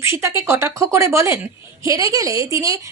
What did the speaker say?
সীতাকে কটাক্ষ করে বলেন, হেরে গেলে তিনি